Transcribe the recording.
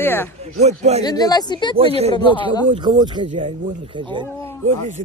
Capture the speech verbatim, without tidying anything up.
Вот парень. Він велосипед мені вот, вот, предлагав, да? Вот, вот хозяин, вон он хозяин. Вот.